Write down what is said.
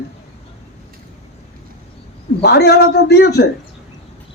বাড়িওয়ালা তো দিয়েছে।